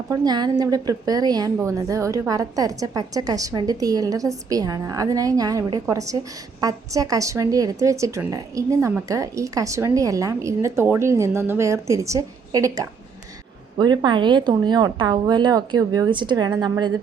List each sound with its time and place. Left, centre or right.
0.1 s a woman's voice: centre